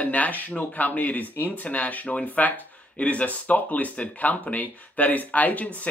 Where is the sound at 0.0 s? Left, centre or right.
Left.